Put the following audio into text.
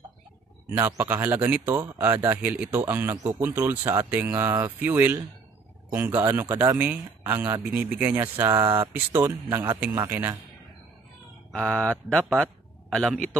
Napakahalaga nito dahil ito ang nagkokontrol sa ating fuel kung gaano kadami ang binibigay niya sa piston ng ating makina. At dapat alam ito.